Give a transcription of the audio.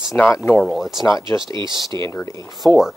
It's not normal. It's not just a standard A4.